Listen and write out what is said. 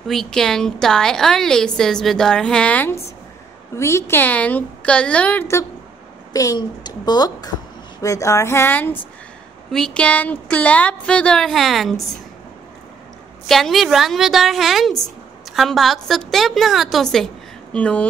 We can tie our laces with our hands. We can color the paint book with our hands. We can clap with our hands. Can we run with our hands? हम भाग सकते हैं अपने हाथों से? No.